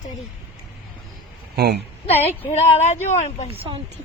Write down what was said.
હું ડાયરેક્ટ ખેડાવાળા જોવાનું પછી શાંતિ.